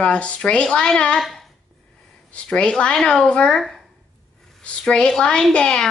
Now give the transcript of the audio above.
Draw a straight line up, straight line over, straight line down.